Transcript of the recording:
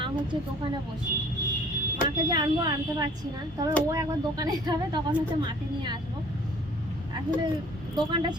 মা হচ্ছে দোকানে বসে, মাকে যে আনবো আনতে পারছি না, তবে ও একবার দোকানে যাবে তখন হচ্ছে মাকে নিয়ে আসবো। আসলে দোকানটা।